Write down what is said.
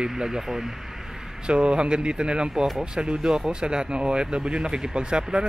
Vlog ako. No? So hanggang dito na lang po ako. Saludo ako sa lahat ng OFW nakikipagsapalaran.